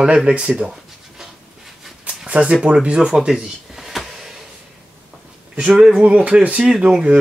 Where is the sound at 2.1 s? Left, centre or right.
Centre.